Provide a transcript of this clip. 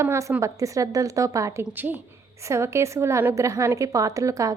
మాసం భక్తి శ్రద్ధలతో పాటించి శివకేశవుల అనుగ్రహానికి పాత్రలు.